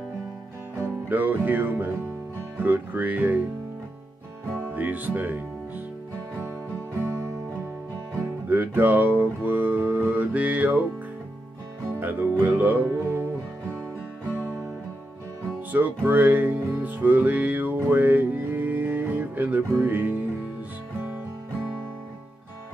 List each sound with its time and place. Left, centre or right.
0.7 s music: right
2.5 s speech: right
4.6 s music: right
8.5 s music: right
12.0 s music: right
15.7 s music: right